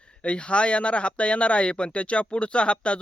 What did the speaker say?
हा येणारा हप्ता येणार आहे, पण त्याच्या पुढचा हप्ता.